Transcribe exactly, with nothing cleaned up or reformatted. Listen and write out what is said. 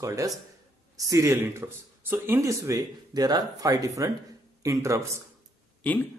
Called as serial interrupts. So in this way, there are five different interrupts in.